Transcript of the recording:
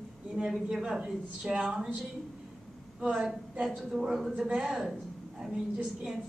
You never give up. It's challenging, but that's what the world is about. I mean, you just can't.